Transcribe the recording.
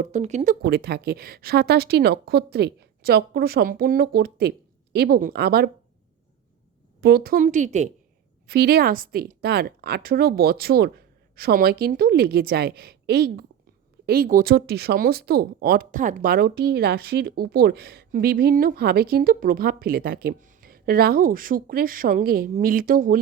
কিন্তু করে থাকে। 27টি নক্ষত্রে চক্র সম্পূর্ণ করতে এবং আবার প্রথমটিতে ফিরে আসতে তার 18 বছর সময় কিন্তু লেগে যায়। এই গোচরটি সমস্ত অর্থাৎ 12টি রাশির উপর বিভিন্নভাবে কিন্তু প্রভাব ফেলে থাকে। রাহু শুক্রের সঙ্গে মিলিত হলে।